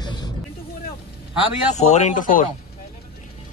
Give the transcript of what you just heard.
हाँ भैया 4x4।